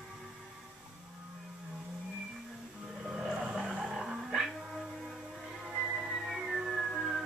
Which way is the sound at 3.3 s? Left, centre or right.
Centre.